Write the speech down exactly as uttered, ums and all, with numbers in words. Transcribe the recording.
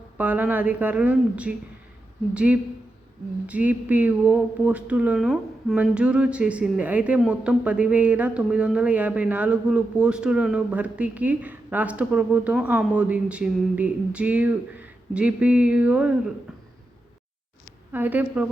పాలనా అధికారులు G G GPO పోస్టులను మంజూరు చేసింది. అయితే మొత్తం పదివేల తొమ్మిది వందల యాభై నాలుగు పోస్టులను భర్తీకి రాష్ట్ర ప్రభుత్వం ఆమోదించింది. G GPO అయితే.